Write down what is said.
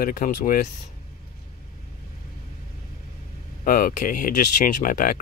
That it comes with. Oh, okay, it just changed my background.